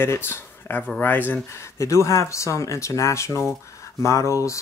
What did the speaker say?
Get it at Verizon. They do have some international models.